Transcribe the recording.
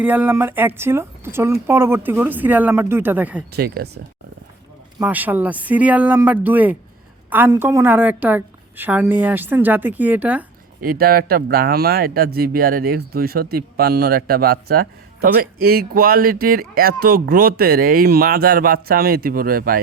Serial number 1 ছিল। তো চলুন পরবর্তী গরু সিরিয়াল নাম্বার 2টা দেখাই। ঠিক আছে। মাশাল্লাহ, সিরিয়াল নাম্বার 2-এ আনকমন আরও একটা সার নিয়ে আসছেন, যাতে কি এটা? এটাও একটা ব্রাহ্মা, এটা জিবিআর এর X253-র একটা বাচ্চা। তবে এই কোয়ালিটির এত গ্রোথের এই মাজার বাচ্চা আমি ইতিপূর্বে পাই।